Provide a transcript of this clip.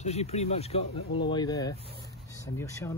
So she pretty much got it all the way there. And you're showing.